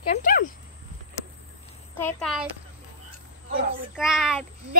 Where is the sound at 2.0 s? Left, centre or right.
Centre.